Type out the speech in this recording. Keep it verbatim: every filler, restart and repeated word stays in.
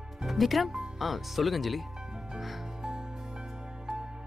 விக்ரம். ஆ சொல்லுங்க அஞ்சலி.